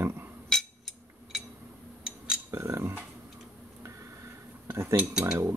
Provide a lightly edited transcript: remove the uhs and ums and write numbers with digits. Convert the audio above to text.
But I think my old